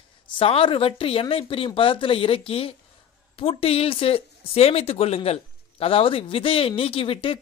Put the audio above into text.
சாறு வற்றி எண்ணெய் பிரியும் பதத்தில் இறக்கி பூட்டியில் சேமித்துக் கொள்ளுங்கள். அதாவது விதையை நீக்கிவிட்டு.